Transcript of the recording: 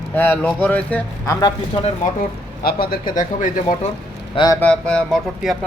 Logo রয়েছে। আমরা পিছনের মোটর আপনাদেরকে দেখাবো। এই যে মোটরটি আপনার।